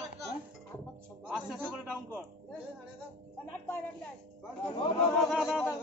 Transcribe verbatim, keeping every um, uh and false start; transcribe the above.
আস্তে আস্তে করে ডাউন কর। দাঁড়া, দাঁড়া, দাঁড়া।